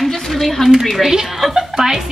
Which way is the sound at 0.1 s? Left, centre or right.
Centre.